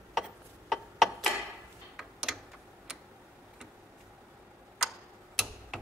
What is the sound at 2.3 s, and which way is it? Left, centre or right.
Typing, centre.